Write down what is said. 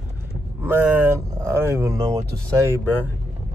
Man, I don't even know what to say, bro.